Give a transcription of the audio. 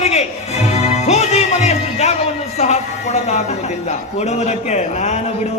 ಸೂಜಿ ಮನೆಯಷ್ಟು ಜಾಗವನ್ನು ಸಹ ಕೊಡಲಾಗುವುದಿಲ್ಲ. ಕೊಡುವುದಕ್ಕೆ ನಾನು ಬಿಡುವ.